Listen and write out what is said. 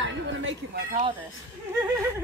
You want to make him work harder.